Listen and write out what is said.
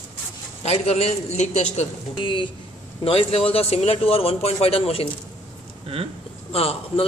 Tight कर ले, leak test कर। Noise levels are similar to our 1.5 ton machine. हाँ, अपना।